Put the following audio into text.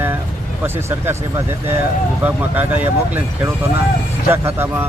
પછી સરકારશ્રીમાં જે તે વિભાગમાં કાગળિયા મોકલીને ખેડૂતોના સીધા ખાતામાં.